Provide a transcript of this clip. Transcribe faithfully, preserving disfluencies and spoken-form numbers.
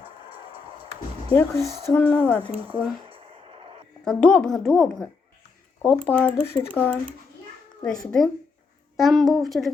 Якось странноватенько. Та добре, добре. Опа, душечка. Дай сюди. Там був тільки.